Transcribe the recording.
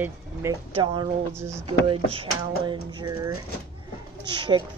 McDonald's is good, Challenger, Chick.